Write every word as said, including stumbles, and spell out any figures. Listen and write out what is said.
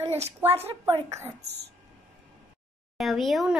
Els quatre porquets. Hi havia una.